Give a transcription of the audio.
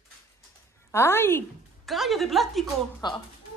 ¡Ay! ¡Cállate, plástico! Ah.